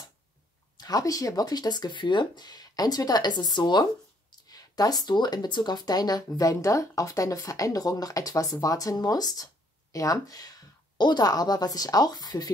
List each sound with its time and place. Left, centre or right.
0.7 s speech: left
4.3 s speech: left